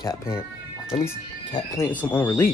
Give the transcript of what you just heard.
Cat plant. Let me cat plant some on release.